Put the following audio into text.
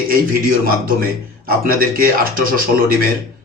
এই ভিডিওর মাধ্যমে আপনাদেরকে 816 ডিমের